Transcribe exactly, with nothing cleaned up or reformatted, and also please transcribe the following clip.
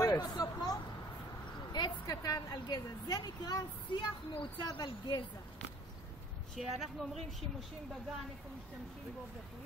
רואים אותו פה? עץ קטן על גזע. זה נקרא שיח מעוצב על גזע. שאנחנו אומרים שימושים בגן, איפה משתמשים בו וכו'.